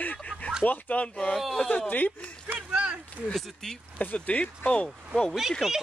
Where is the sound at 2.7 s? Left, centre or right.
Right.